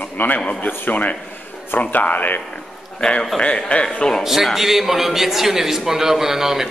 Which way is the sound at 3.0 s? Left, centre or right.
Left.